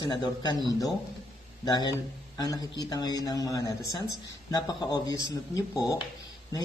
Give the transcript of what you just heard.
Senador Canino, dahil ang nakikita ngayon ng mga netizens, napaka-obvious niyo po na.